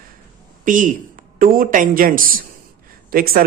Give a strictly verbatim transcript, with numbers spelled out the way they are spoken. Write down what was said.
P two tangents, तो एक।